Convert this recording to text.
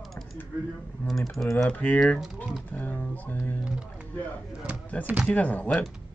Let me put it up here. 2000. Did I say 2011?